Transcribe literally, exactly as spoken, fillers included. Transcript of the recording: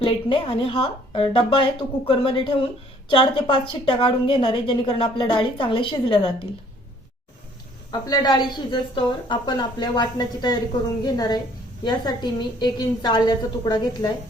प्लेटने आणि हा डब्बा आहे तो कुकरमध्ये ठेवून चार ते पाच शिट्ट्या काढून घेणार आहे, जेणेकरून आपल्या डाळी चांगल्या शिजल्या जातील. आपल्या डाळी शिजस्तोवर आपण आपल्या वाटणाची तयारी करून घेणार आहे. यासाठी मी एक इंच आल्याचा तुकडा घेतलाय.